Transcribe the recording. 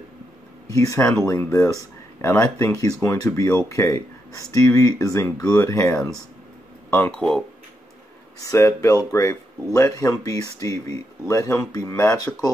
He's handling this, and I think he's going to be okay. Stevie is in good hands," unquote. Said Belgrave, "Let him be Stevie. Let him be magical.